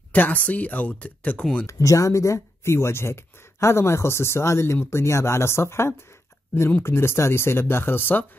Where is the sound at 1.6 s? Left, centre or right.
Left.